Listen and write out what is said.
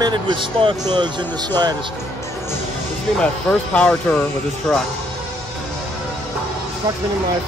With spark plugs in the slightest. This will be my first power tour with this truck. This truck's been in my